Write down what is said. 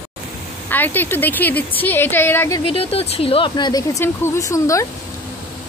আরেকটা একটু দেখিয়ে দিচ্ছি, এটা এর আগের ভিডিওতেও ছিল, আপনারা দেখেছেন, খুবই সুন্দর।